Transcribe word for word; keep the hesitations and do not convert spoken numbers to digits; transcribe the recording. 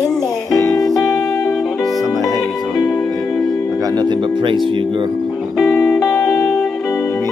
Haze, yeah. Summer haze, huh? Yeah. I got nothing but praise for you, girl. Yeah. You mean